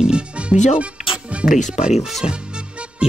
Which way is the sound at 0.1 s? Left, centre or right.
Right.